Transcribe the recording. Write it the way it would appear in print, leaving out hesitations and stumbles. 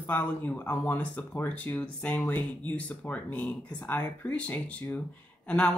Follow you. I want to support you the same way you support me, because I appreciate you and I